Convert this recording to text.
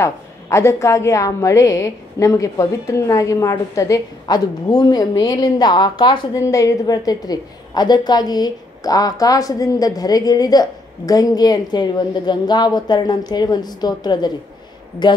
ಅದಕ್ಕಾಗಿ ಆ ಮಳೆ ನಮಗೆ ಪವಿತ್ರನಾಗಿ ಮಾಡುತ್ತದೆ. ಅದು ಭೂಮಿಯ ಮೇಲಿಂದ ಆಕಾಶದಿಂದ ಇಳಿದು ಬರ್ತೈತ್ರಿ. ಅದಕ್ಕಾಗಿ ಆಕಾಶದಿಂದ ಧರೆಗಿಳಿದ ಗಂಗೆ ಅಂಥೇಳಿ ಒಂದು ಗಂಗಾವತರಣ ಅಂಥೇಳಿ ಒಂದು ಸ್ತೋತ್ರ ಅದ ರೀ.